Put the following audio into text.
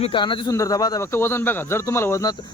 तुम्ही कानाची सुंदरता पाहता, फक्त वजन बघा. जर तुम्हाला वजनात.